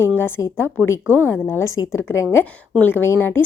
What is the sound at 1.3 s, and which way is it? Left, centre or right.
Speech, left.